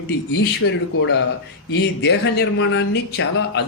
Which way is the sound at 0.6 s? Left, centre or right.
Left.